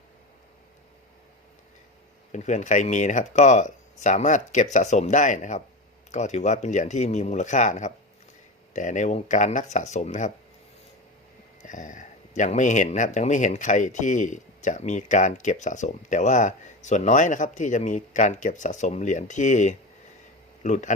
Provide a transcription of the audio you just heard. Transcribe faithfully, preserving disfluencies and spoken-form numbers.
เพื่อนๆใครมีนะครับ ก็สามารถเก็บสะสมได้นะครับ ก็ถือว่าเป็นเหรียญที่มีมูลค่านะครับ แต่ในวงการนักสะสมนะครับ ยังไม่เห็นนะครับ ยังไม่เห็นใครที่จะมีการเก็บสะสม แต่ว่าส่วนน้อยนะครับที่จะมีการเก็บสะสมเหรียญที่ หลุด